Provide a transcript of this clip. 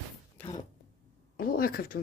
But I look like I've done